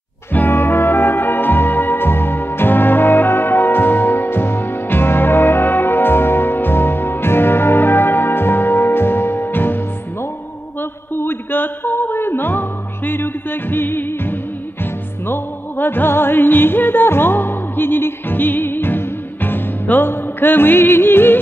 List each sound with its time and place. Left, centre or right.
0.3 s music: left
10.8 s a sound: left
15.2 s music: left